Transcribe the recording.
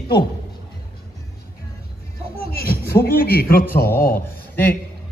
또 소고기. 소고기, 그렇죠. 네.